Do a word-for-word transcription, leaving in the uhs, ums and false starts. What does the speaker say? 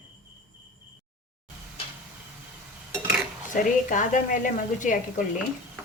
ಸರಿ ಕಾದ ಮೇಲೆ ಮಗುಚಿ ಹಾಕಿಕೊಳ್ಳಿ.